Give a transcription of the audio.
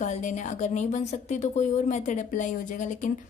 देना है। अगर नहीं बन सकती तो कोई और मेथड अप्लाई हो जाएगा, लेकिन।